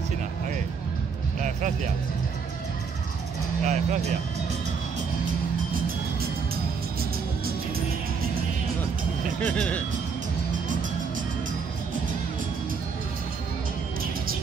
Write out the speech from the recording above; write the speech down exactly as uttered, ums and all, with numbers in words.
China, aquí. La de Francia. La de Francia.